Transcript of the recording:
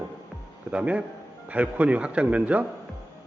그 다음에 발코니 확장 면적.